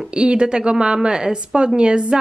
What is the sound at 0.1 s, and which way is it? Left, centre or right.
A woman's voice, right.